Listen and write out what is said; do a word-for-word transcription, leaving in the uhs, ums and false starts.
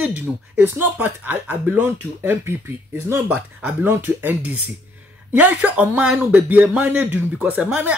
Edi no, it's not part I, I belong to N P P, it's not but I belong to N D C. Yɛnhwɛ ɔman no baabi ɔman no edi no, because ɔman no.